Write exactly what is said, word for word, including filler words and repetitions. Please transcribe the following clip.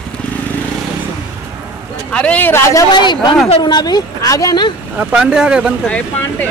अरे राजा भाई, बंद करू ना अभी, आ गया ना? पांडे आ गए, बंद कर। पांडे.